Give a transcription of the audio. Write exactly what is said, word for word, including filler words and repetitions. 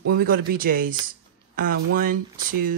When we go to B J's. Uh, one, two,